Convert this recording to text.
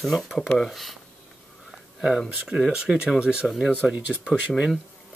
They're not proper screw terminals this side, and the other side you just push them in.